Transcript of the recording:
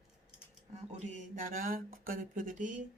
우리나라 국가대표들이.